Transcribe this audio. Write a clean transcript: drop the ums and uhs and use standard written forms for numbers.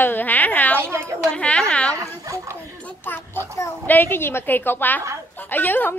Ừ hả không? Hả không? Đi cái gì mà kỳ cục à? Ở dưới không.